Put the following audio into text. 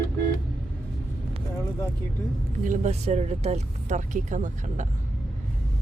അയാൾ ഇതാക്കിയിട്ട്. നിങ്ങൾ ബസ്സുകാരോട് തർക്കിക്കാൻ നിൽക്കണ്ട.